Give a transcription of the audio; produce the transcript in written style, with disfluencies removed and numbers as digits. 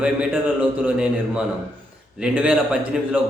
20 మీటర్ల లోతులోనే నిర్మాణం. 2018లో.